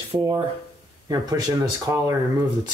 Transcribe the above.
4. You're going to push in this collar and remove the